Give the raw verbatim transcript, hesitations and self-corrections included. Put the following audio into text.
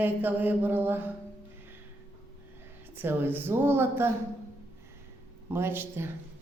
Яка вибрала. Це ось золото. Бачите.